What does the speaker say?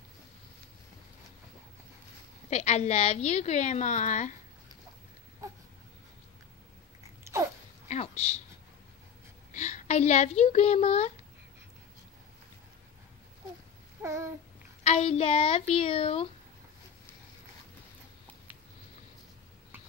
Say, I love you, Grandma. Ouch. I love you, Grandma. I love you.